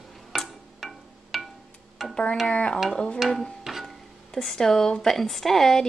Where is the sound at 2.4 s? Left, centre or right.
Left.